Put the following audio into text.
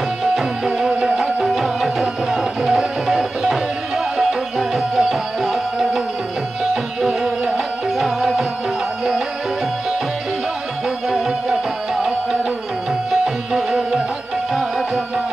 नूर हक का जमाल है, तेरी बात मैं क्या बयां करूं। नूर हक का जमाल है, तेरी बात मैं क्या बयां करूं। नूर हक का जमाल।